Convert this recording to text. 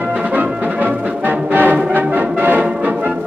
(no speech)